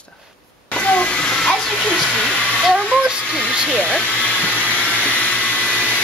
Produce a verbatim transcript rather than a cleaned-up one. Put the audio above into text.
So, as you can see, there are more skis here.